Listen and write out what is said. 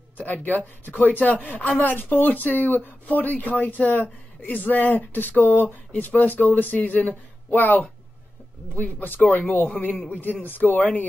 To Edgar, to Koita, and that's 4-2. Fodé Keita is there to score his first goal this season. Wow, we were scoring more. I mean, we didn't score any.